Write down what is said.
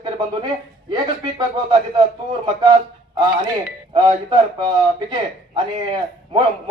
शेतकरी बंधूंनी एकच पीक पिकवतात तिथं तूर, मका आणि इतर पिके आणि.